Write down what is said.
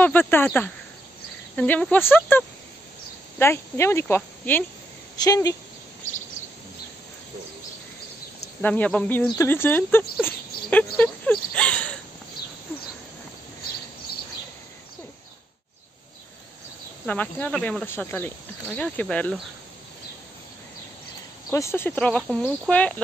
Patata. Andiamo qua sotto. Dai, andiamo di qua. Vieni, scendi. La mia bambina intelligente. La macchina l'abbiamo lasciata lì. Raga, che bello. Questo si trova comunque.